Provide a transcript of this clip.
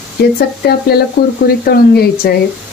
हे चकत्या आपल्याला कुरकुरीत तळून घ्यायचे आहेत.